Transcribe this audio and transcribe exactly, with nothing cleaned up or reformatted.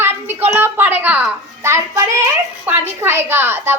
নিকলা পারেগা, তারপরে পানি খাएगा।